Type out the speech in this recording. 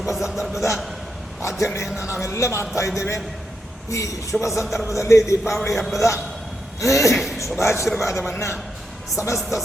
ಶುಭ ಸಂದರ್ಭದ ಆಚರಣೆಯನ್ನು ನಾವೆಲ್ಲ ಮಾಡ್ತಾ ಇದ್ದೇವೆ. ಈ ಶುಭ ಸಂದರ್ಭದಲ್ಲಿ ದೀಪಾವಳಿ ಹಬ್ಬದ ಶುಭಾಶೀರ್ವಾದವನ್ನು ಸಮಸ್ತ.